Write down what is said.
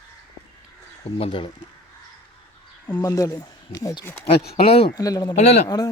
കൊമ്പന്തേള്. ഒമ്പന്തേള്. അല്ല. അല്ലല്ല. അല്ലല്ല. അവിടെ.